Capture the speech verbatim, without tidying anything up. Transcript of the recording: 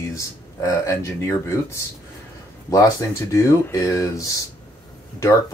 Uh, engineer boots. Last thing to do is dark